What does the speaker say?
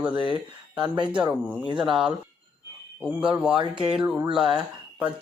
நன்மை தரும். இதனால் உங்கள் வாழ்க்கையில் உள்ள